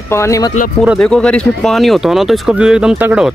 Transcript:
पानी मतलब पूरा देखो, अगर इसमें पानी होता ना तो इसका व्यू एकदम तगड़ा होता।